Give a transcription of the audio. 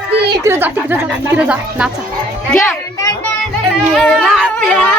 तिकडे जा, तिकडे जा, तिकडे जा, नाचा घ्या.